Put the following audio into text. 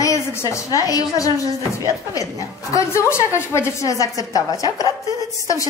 Jest grzeczna i uważam, że jest do ciebie odpowiednia. W końcu muszę jakoś chyba dziewczynę zaakceptować. A akurat z tą się